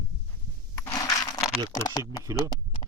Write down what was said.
Yaklaşık 1 kilo.